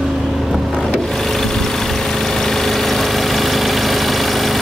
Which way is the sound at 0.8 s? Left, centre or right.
Centre.